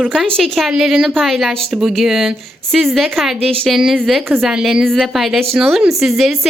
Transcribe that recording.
Furkan şekerlerini paylaştı bugün. Siz de kardeşlerinizle, kuzenlerinizle paylaşın, olur mu? Sizleri